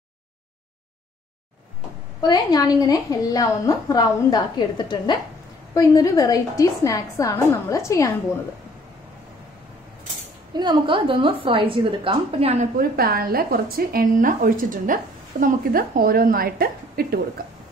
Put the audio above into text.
അപ്പോൾ ഞാനിങ്ങനെ എല്ലാം ഒന്ന് റൗണ്ട് ആക്കി എടുത്തിട്ടുണ്ട്. അപ്പോൾ ഇന്നൊരു വെറൈറ്റി സ്നാക്സ് ആണ് നമ്മൾ ചെയ്യാൻ പോകുന്നത്. ഇനി നമുക്ക് ഇതൊന്ന് ഫ്രൈ ചെയ്തെടുക്കാം. അപ്പൊ ഞാനിപ്പോൾ ഒരു പാനിൽ കുറച്ച് എണ്ണ ഒഴിച്ചിട്ടുണ്ട്. അപ്പൊ നമുക്കിത് ഓരോന്നായിട്ട് ഇട്ട് കൊടുക്കാം.